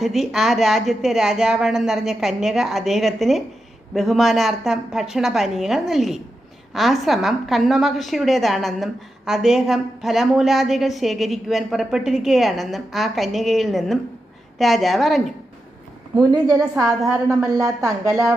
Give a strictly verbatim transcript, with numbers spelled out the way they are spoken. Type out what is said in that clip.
അതിഥി ആ രാജ്യത്തെ രാജാവാണെന്നറിഞ്ഞ കന്യക അദ്ദേഹത്തിന് ബഹുമാനാർത്ഥം ഭക്ഷണപാനീയങ്ങൾ നൽകി. ആശ്രമം കണ്വമഹർഷിയുടേതാണെന്നും അദ്ദേഹം ഫലമൂലാദികൾ ശേഖരിക്കുവാൻ പുറപ്പെട്ടിരിക്കുകയാണെന്നും ആ കന്യകയിൽ നിന്നും രാജാവ് അറിഞ്ഞു. മുനിജനസാധാരണമല്ലാത്ത അങ്കലാ.